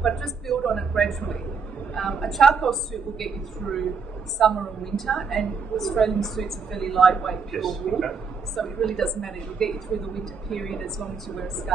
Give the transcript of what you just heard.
But just build on it gradually. A charcoal suit will get you through summer and winter, and Australian suits are fairly lightweight, pure wool. So it really doesn't matter. It'll get you through the winter period as long as you wear a scarf.